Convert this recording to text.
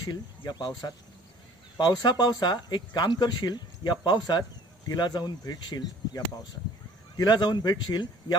या पावसात, पावसा पावसा एक काम करशील या पावसात, तिला जाऊन भेटशील या पावसात, तिला जाऊन भेटशील या.